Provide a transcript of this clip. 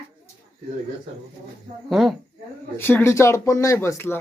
हं? शिगडीच्या आड पण नाही बसला.